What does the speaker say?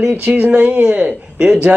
चीज नहीं है, ये।